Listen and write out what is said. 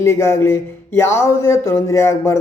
ಬಿಲ್ಲಿಗಾಗಲಿ ಯಾವುದೇ ತೊಂದರೆ ಆಗಬಾರ್ದು.